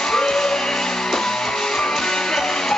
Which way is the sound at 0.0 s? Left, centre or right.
Centre.